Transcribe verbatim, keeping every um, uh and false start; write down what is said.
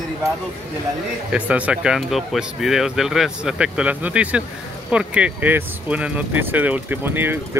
Están sacando pues videos del respecto a las noticias, porque es una noticia de último nivel, de